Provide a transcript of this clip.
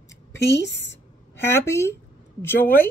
Peace, happy, joy.